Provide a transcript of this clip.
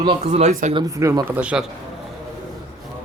Kızılay'ı saygılarımı sunuyorum arkadaşlar.